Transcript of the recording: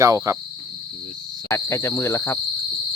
ก่าครับใกล้จะมืดแล้วครับ